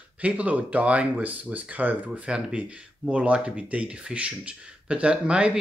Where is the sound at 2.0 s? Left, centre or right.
Right.